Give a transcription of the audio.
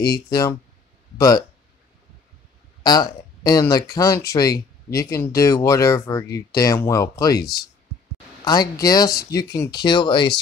Eat them, but out in the country, you can do whatever you damn well please. I guess you can kill a